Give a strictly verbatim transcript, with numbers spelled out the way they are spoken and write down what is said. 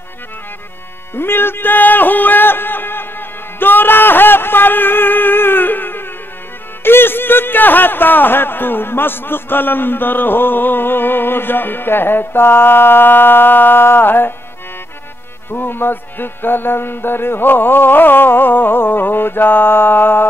मिलते हुए दो राह पर इश्क कहता है तू मस्त कलंदर हो जा। कहता है तू मस्त कलंदर हो जा।